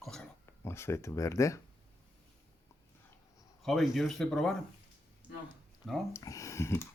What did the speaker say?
Cógelo. Aceite verde. Joven, ¿quiere usted probar? No. ¿No?